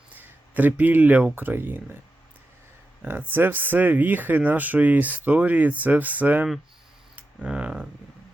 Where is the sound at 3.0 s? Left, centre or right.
Right.